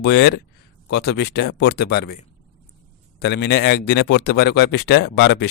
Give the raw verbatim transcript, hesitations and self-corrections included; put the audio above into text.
বইয়ের কত পৃষ্ঠা পড়তে পারবে? তাহলে মিনা একদিনে পড়তে পারে কয় পৃষ্ঠা? বারো পৃষ্ঠা।